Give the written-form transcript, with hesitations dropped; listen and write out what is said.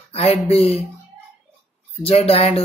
I'd be Z and.